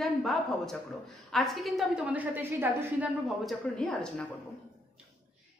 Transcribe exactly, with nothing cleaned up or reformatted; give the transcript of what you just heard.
বা ভবচক্র। আজকে কিন্তু আমি তোমাদের সাথে সেই দ্বাদশ নিদান বা ভবচক্র নিয়ে আলোচনা করব।